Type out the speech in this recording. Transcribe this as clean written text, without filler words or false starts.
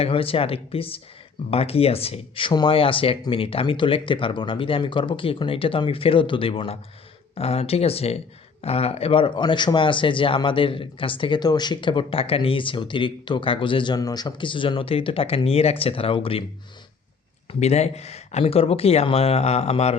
হয়েছে, আরেক পিস বাকি আছে, সময় আছে 1 মিনিট, আমি তো লিখতে পারবো না, বিধায় আমি করবো কি, এখন এটা তো আমি ফেরতও দেবো না, ঠিক আছে। এবার অনেক সময় আছে যে আমাদের কাছ থেকে তো শিক্ষা বোর্ড টাকা নিয়েছে অতিরিক্ত কাগজের জন্য, সব কিছুর জন্য অতিরিক্ত টাকা নিয়ে রাখছে তারা অগ্রিম, বিধায় আমি করব কি, আমার।